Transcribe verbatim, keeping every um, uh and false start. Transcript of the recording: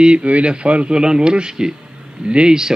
Öyle farz olan oruç ki leyse.